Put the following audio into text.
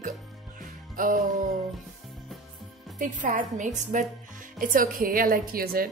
Pig fat mix, but it's okay, I like to use it.